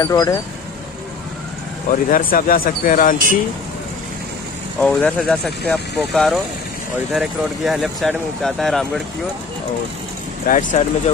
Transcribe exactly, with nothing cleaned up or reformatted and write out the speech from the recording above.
Road है और इधर से आप जा सकते हैं रांची और उधर से जा सकते हैं आप बोकारो। और इधर एक रोड गया है लेफ्ट साइड में, जाता है रामगढ़ की ओर, और राइट साइड में जो।